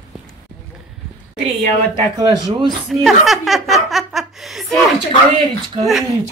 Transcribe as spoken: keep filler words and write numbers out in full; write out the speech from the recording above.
Смотри, я вот так ложусь с ним. Эричка, Эричка, Эричка.